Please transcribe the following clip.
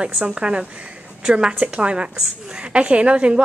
Like some kind of dramatic climax. Okay, another thing, what